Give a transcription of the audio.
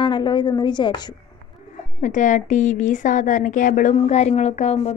ആണല്ലോ ഇതെന്ന് വിചാരിച്ചു. മറ്റേ TV സാധാരണ കേബിളും കാര്യങ്ങളൊക്കെ ആകുമ്പോൾ.